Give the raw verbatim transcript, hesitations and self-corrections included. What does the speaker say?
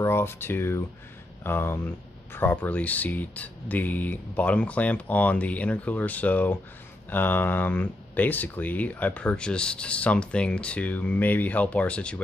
Off to um, properly seat the bottom clamp on the intercooler. So um, basically I purchased something to maybe help our situation.